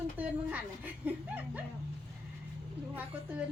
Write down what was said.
ตื่นมึงหันน่ะ ดูว่าก็ตื่น